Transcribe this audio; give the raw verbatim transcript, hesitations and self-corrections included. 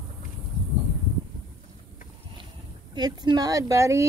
It's mud, buddy.